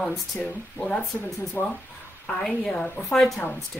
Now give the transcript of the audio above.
to. Well, that servant says, well, or 5 talents to.